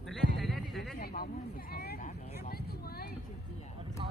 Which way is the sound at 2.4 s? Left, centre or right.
Left.